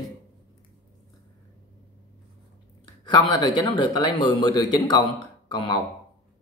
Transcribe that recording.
0 là trừ 9 không được, ta lấy 10, 10 trừ 9 còn 1.